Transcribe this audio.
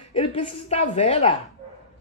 Ele pensa que tá Vera.